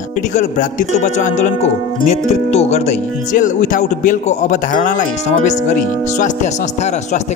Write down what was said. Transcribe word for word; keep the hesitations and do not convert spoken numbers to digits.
Medical भ्रातृत्व बचाउ आन्दोलनको नेतृत्व गर्दै जेल विथआउट बेलको अवधारणालाई समावेश गरी स्वास्थ्य संस्था र स्वास्थ्य।